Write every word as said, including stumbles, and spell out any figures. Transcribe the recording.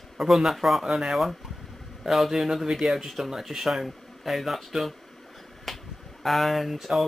I run that for an hour. I'll do another video just on that, just showing how that's done. And I'll